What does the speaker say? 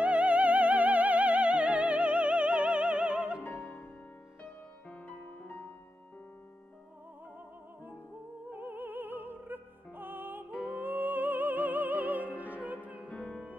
Amour, amour, je.